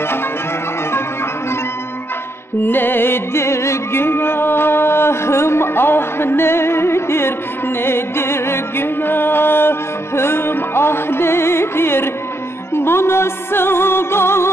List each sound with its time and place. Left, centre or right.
2.6 s music: left